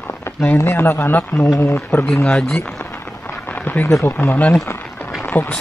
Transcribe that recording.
Nah, ini anak-anak mau pergi ngaji, tapi gak tahu kemana nih. Kok.